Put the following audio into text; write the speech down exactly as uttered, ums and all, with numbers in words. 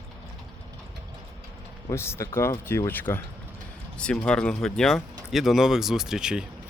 Ось така автівочка. Всім гарного дня і до нових зустрічей.